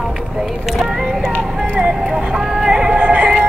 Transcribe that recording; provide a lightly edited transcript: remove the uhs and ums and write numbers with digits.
Baby. Stand up and let your heart.